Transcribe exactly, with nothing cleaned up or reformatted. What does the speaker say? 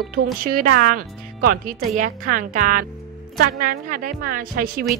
ทุ่งชื่อดัง ก่อนที่จะแยกทางกัน จากนั้นค่ะได้มาใช้ชีวิต